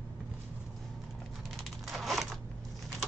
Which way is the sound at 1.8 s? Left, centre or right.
Centre.